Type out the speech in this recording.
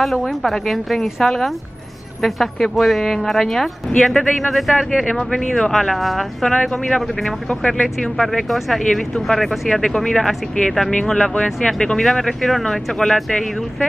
Halloween para que entren y salgan, de estas que pueden arañar. Y antes de irnos de Target hemos venido a la zona de comida porque teníamos que coger leche y un par de cosas, y he visto un par de cosillas de comida, así que también os las voy a enseñar. De comida me refiero, no de chocolate y dulce.